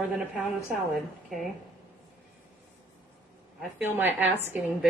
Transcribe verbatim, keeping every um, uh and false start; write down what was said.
Than a pound of salad, okay? I feel my ass getting big.